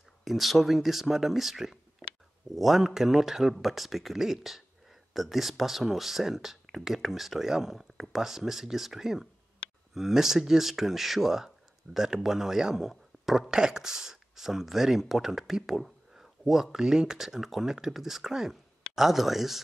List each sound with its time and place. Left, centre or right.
0.2 s speech: centre
13.5 s speech: centre